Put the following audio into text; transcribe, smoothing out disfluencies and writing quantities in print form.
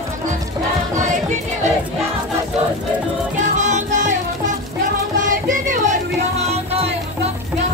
Yahanga.